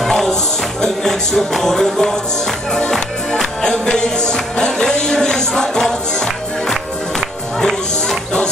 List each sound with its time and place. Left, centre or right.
0.0 s music: centre
3.6 s music: centre